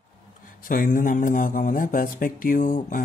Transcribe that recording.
So ഇന്ന് നമ്മൾ നോക്കാൻ പോകുന്നത് പെർസ്പെക്റ്റീവ്.